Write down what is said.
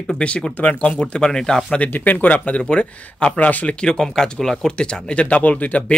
একটু বেশি করতে পারেন, কম করতে পারেন, এটা আপনাদের ডিপেন্ড করে আপনাদের উপরে, আপনারা আসলে কীরকম কাজগুলো করতে চান। এই যে ডাবল দুইটা।